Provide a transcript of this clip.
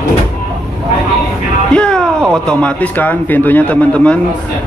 Ya, otomatis kan pintunya teman-teman.